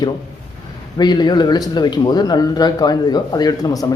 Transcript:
வைக்கிறோம். வெயிலையோ இல்லை வெளிச்சத்தில் வைக்கும்போது நன்றாக காய்ந்ததையோ அதை எடுத்து நம்ம சமையல்.